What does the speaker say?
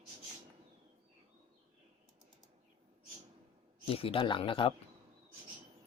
นี่คือด้านหลังนะครับ